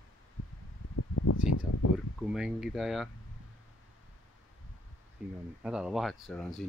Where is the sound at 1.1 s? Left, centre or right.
Left.